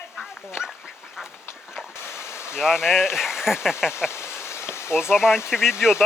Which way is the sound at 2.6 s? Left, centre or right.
Centre.